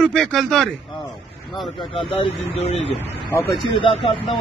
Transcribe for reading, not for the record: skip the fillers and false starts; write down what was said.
روپۍ کلدارې. 9 روپۍ کلدارې ځینې جوړېږي. او که چېرې دا کارت نه.